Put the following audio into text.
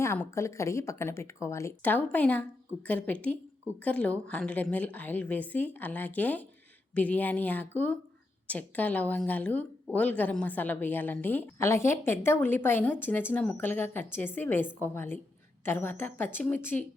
ఆ ముక్కలు కడిగి పక్కన పెట్టుకోవాలి. స్టవ్ పైన కుక్కర్ పెట్టి కుక్కర్లో 100 ml oil వేసి అలాగే బిర్యానీ ఆకు, చెక్క, లవంగాలు, ఓల్ గరం మసాలా వేయాలండి. అలాగే పెద్ద ఉల్లిపాయను చిన్న చిన్న ముక్కలుగా కట్ చేసి వేసుకోవాలి. తర్వాత పచ్చిమిర్చి.